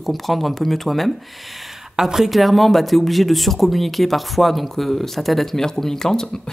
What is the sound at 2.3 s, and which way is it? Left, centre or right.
Speech, centre.